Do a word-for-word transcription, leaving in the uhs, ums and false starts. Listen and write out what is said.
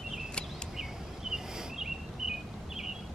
(no speech)